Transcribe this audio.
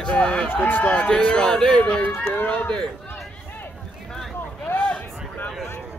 Good start. Stay there all day, baby. Stay there all day.